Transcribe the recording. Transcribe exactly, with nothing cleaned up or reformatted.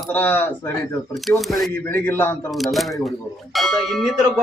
ತರ ಸರಿ ಐತೆ. ಪ್ರತಿಯೊಂದು ಬೆಳೆಗೆ, ಈ ಬೆಳೆಗಿಲ್ಲ ಅಂತ ಎಲ್ಲ ಬೆಳೆಗೆ ಹೊಡಿಬೋದು. ಅಂತ ಇನ್ನಿತರ.